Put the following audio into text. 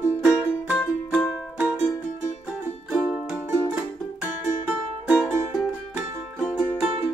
(no speech)